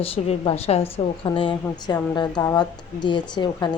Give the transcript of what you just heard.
শাশুড়ির বাসা আছে, ওখানে হচ্ছে আমরা দাওয়াত দিয়েছে ওখানে।